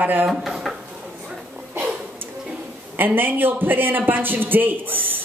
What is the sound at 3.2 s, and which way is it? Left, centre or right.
Speech, right.